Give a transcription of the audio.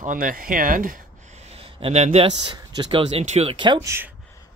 On the hand. And then this just goes into the couch.